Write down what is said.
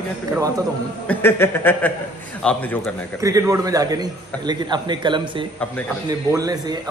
करवाता तो हूँ। आपने जो करना है। क्रिकेट बोर्ड में जाके नहीं, लेकिन अपने कलम से, अपने बोलने से।